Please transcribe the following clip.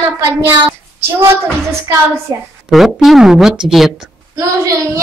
Поднял. Чего ты взыскался? Поп ему в ответ. Нужен.